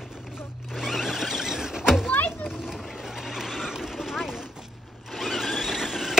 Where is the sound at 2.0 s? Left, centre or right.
Left.